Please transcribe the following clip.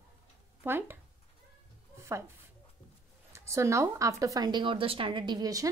0.5. So now after finding out the standard deviation,